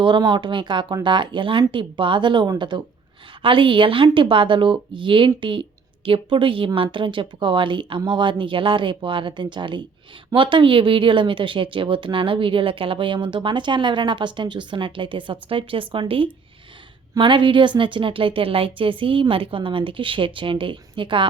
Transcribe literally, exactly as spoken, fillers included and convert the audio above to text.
దూరం అవటమే కాకుండా ఎలాంటి బాధలు ఉండదు. అది ఎలాంటి బాధలు ఏంటి, ఎప్పుడు ఈ మంత్రం చెప్పుకోవాలి, అమ్మవారిని ఎలా రేపు ఆరాధించాలి, మొత్తం ఈ వీడియోలో మీతో షేర్ చేయబోతున్నాను. వీడియోలోకి వెళ్ళబోయే ముందు మన ఛానల్ ఎవరైనా ఫస్ట్ టైం చూస్తున్నట్లయితే సబ్స్క్రైబ్ చేసుకోండి. మన వీడియోస్ నచ్చినట్లయితే లైక్ చేసి మరికొంతమందికి షేర్ చేయండి. ఇక.